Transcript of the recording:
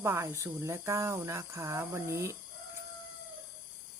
บ่าย0และ9นะคะ วันนี้